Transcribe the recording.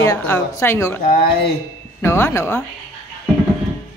Xoay ngược. Đây. Nữa nữa.